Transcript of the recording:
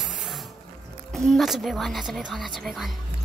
That's a big one, that's a big one, that's a big one.